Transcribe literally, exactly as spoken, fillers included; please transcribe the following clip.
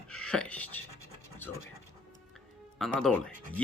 sześć. Widzowie. A na dole.